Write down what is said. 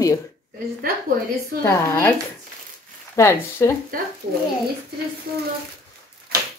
Их. Скажи, такой рисунок Так. есть. Дальше. Такой есть рисунок.